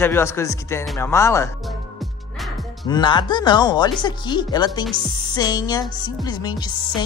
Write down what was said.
Já viu as coisas que tem na minha mala? Ué, nada. Nada não, olha isso aqui. Ela tem senha, simplesmente senha.